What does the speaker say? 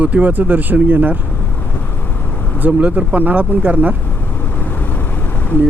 ज्योतिबाचं दर्शन घेणार, जमलं तर पन्हाळा पण करणार. आणि